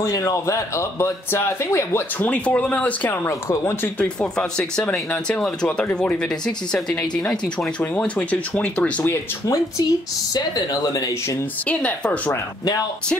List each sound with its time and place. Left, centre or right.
0.0 s speech: left; by 3.2 s centre
3.3 s speech: left
4.2 s speech: centre
9.0 s speech: left
10.3 s speech: left
11.6 s speech: centre